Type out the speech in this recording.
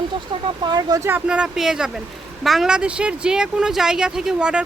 50 টাকা পার গজে আপনারা পেয়ে যাবেন। বাংলাদেশের যে কোনো জায়গা থেকে অর্ডার।